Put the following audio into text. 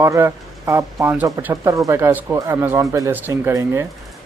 और आप 575 रुपये का इसको अमेज़ोन पे लिस्टिंग करेंगे।